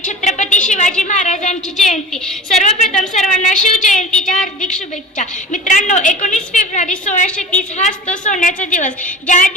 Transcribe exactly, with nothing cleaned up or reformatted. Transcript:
छत्रपती शिवाजी महाराजांची जयंती. सर्वप्रथम सर्वांना शिवजयंतीच्या हार्दिक शुभेच्छा. मित्रांनो, एकोणीस फेब्रुवारी सोळाशे तीस हाच तो सोन्याचा दिवस, ज्या.